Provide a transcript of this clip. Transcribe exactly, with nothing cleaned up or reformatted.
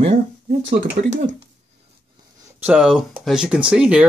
Mirror, it's looking pretty good. So as you can see here,